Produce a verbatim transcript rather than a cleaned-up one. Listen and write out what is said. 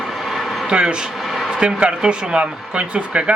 Tu już w tym kartuszu mam końcówkę.